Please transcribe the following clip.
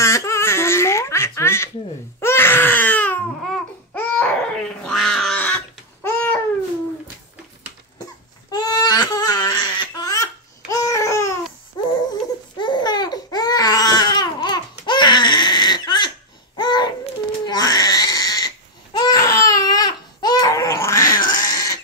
One more? It's okay.